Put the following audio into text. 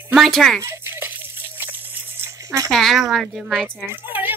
My turn. Okay, I don't want to do my turn.